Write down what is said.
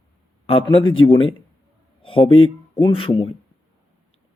আপনাদের জীবনে হবে কোন সময়?